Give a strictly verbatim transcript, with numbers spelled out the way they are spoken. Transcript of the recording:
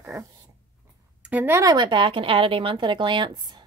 And then I went back and added a month at a glance.